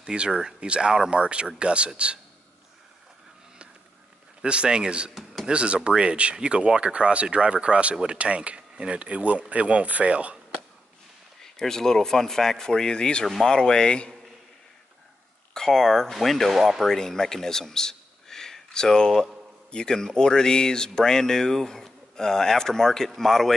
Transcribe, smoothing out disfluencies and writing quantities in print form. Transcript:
These outer marks are gussets. This is a bridge. You could walk across it, drive across it with a tank, and it won't fail. Here's a little fun fact for you. These are Model A car window operating mechanisms. So you can order these brand new aftermarket Model A.